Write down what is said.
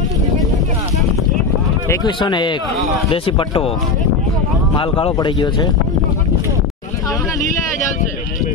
2101 દેશી પટ્ટો, માલ કાળો પડી ગયો છે.